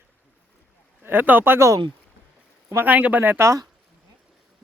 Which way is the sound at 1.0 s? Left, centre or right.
Right.